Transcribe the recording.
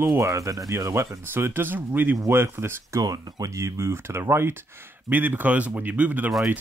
Slower than any other weapon, so it doesn't really work for this gun when you move to the right, mainly because when you move to the right,